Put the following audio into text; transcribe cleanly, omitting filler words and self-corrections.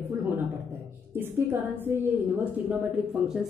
होना पड़ता है। इसके कारण से ये inverse trigonometric functions.